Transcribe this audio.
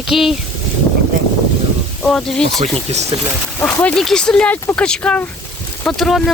Який. О, дивіться. Охотники стріляють. Охотники стріляють по качкам. Патрони.